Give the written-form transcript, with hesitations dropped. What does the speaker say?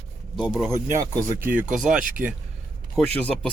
Доброго дня, козаки і козачки. Хочу записати.